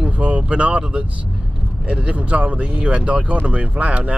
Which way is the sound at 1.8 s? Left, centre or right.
Right.